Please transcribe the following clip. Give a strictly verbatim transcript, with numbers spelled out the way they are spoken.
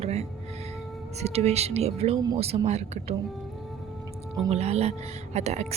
Situation எவ்வளோ மோசமாக இருக்கட்டும், உங்களால் அதை.